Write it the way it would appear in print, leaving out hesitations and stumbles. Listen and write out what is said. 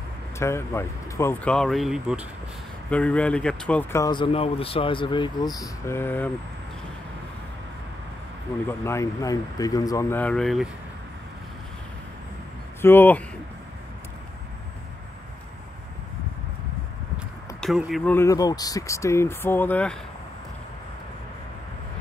10, right, 12 car really, but very rarely get 12 cars on now with the size of vehicles. Only got nine big ones on there really. So currently running about 16.4 there.